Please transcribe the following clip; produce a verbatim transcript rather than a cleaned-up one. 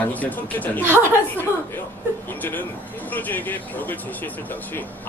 아니, 결코 기다려. 알았어. 문제는 톰 크루즈에게 배역을 제시했을 당시.